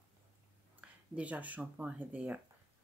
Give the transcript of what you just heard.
Déjà ال shampoing هذايا.